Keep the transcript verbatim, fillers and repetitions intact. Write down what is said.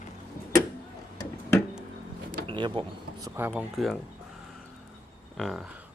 นี่ครับผมสภาพห้องเครื่อง อ่า